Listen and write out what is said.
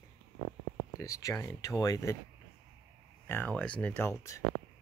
This giant toy that now, as an adult,